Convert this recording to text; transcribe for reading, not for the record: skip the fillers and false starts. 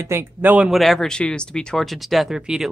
I think no one would ever choose to be tortured to death repeatedly.